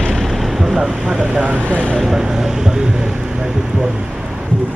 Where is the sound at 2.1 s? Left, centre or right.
Centre.